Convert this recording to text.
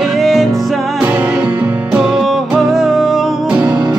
Inside. Oh, oh.